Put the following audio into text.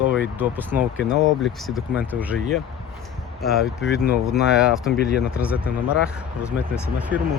Готовий до постановки на облік, всі документи вже є. Відповідно, автомобіль є на транзитних номерах, розмитнився на фірму.